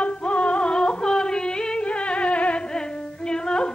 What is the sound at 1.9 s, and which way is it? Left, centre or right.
Music, left.